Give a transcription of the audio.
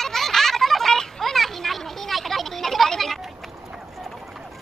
Una, hinay, hinay, hinay, kaduha, hinay, hinay, hinay.